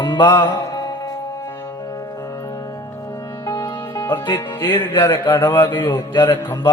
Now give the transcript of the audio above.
ખંભા પરથી તીર જયારે કાઢવા ગયું ત્યારે ખંભા.